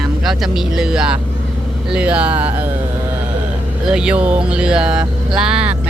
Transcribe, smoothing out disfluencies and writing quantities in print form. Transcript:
ำก็จะมีเรือโยงเรือลากนะ